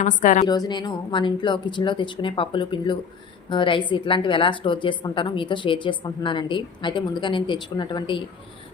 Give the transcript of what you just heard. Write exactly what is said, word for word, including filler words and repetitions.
నమస్కారం. ఈరోజు నేను మన ఇంట్లో కిచెన్లో తెచ్చుకునే పప్పులు, పిండ్లు, రైస్ ఇట్లాంటివి ఎలా స్టోర్ చేసుకుంటానో మీతో షేర్ చేసుకుంటున్నానండి. అయితే ముందుగా నేను తెచ్చుకున్నటువంటి